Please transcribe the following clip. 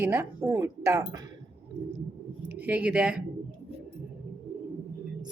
ಊಟ ಹೇಗಿದೆ?